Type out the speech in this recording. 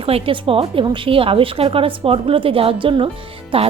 কয়েকটা স্পট এবং সেই আবিষ্কার করা স্পটগুলোতে যাওয়ার জন্য।